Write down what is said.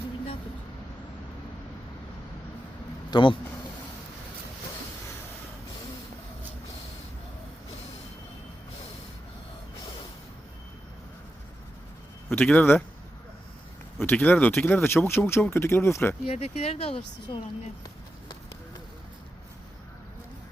Dibinden tut. Tamam. Ötekileri de. Ötekileri de, ötekileri de. Çabuk çabuk çabuk. Ötekileri de üfle. Yerdekileri de alırsın sonra anne.